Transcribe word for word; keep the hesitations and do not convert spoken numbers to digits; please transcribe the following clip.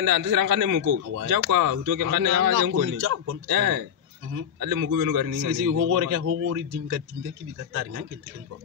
Anta siran kanne muko. Jakwa huto ke kanne ga ken koni. Eh. Alle muko benu garni. Sigi sigi hogore ke hogori dinga dinga kibi ka tari ngan ken ken to.